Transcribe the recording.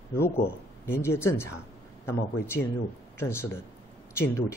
如果连接正常，那么会进入正式的进度。